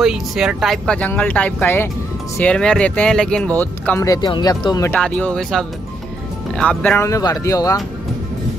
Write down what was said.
कोई शेर टाइप का जंगल टाइप का है, शेर में रहते हैं लेकिन बहुत कम रहते होंगे, अब तो मिटा दिए होंगे सब, अभ्यारण्य में भर दिया होगा।